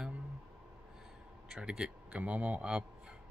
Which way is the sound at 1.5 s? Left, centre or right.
Centre.